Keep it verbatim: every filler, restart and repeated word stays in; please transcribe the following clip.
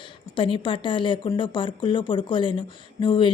పనీపాటా లేకుండా పార్కుల్లో పడుకోలేను. నువ్వు.